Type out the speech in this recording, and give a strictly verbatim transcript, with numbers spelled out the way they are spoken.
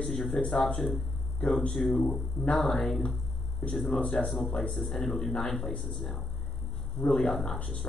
Is your fixed option. Go to nine, which is the most decimal places, and it'll do nine places now. Really obnoxious, right?